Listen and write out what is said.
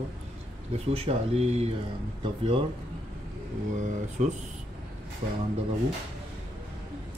ده سوشي عليه كافيار وصوص، فهنجربوه.